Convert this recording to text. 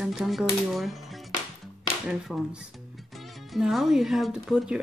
Untangle your earphones. Now you have to put your